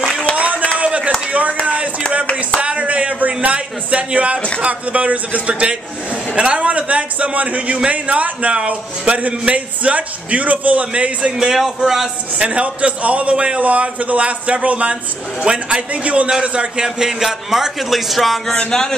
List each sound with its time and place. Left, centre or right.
0.7 s chop: right
1.3 s a sound: right
2.6 s a sound: right
4.6 s speech: right
11.3 s a man's voice: centre
12.4 s a man's voice: right; by 18.4 s centre
18.7 s a man's voice: centre